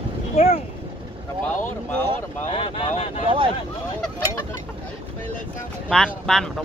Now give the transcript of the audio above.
រម៉ោរម៉ោរម៉ោរម៉ោ បានម្ដុំ។